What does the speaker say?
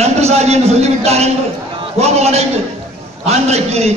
அன்று சாதி என்று சொல்லிவிட்டார் என்று கோபமடைந்து அன்றைக்கு.